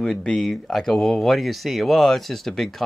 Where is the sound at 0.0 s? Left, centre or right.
Centre.